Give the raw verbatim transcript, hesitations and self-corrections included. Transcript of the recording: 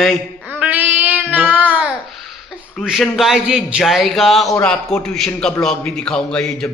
नहीं। No. Tuition guys ये जाएगा और आपको ट्यूशन का ब्लॉग भी दिखाऊंगा ये जब।